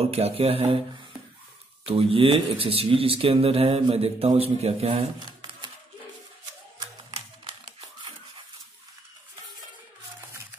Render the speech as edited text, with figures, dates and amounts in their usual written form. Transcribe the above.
क्या क्या है। तो ये एक्सेसरीज इसके अंदर है, मैं देखता हूँ इसमें क्या क्या है।